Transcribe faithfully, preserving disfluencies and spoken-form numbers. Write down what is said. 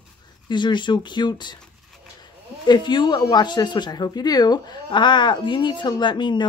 These are so cute. If you watch this, which I hope you do, uh, you need to let me know.